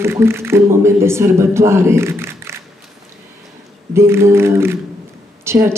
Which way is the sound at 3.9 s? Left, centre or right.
Centre.